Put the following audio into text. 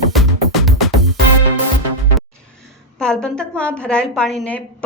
ભાલ પંથકમાં ભરાયેલ પાણીને.